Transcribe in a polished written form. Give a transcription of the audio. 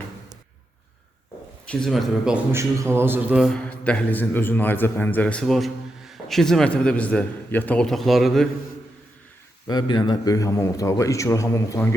İkinci mərtəbə qalxmışıq. Hal-hazırda dəhlizin özünün ayrıca pəncərəsi var. İkinci mərtəbədə bizdə yataq otaqlarıdır və bir dənə də böyük hamam otağı var. İlk olaraq hamam otağını.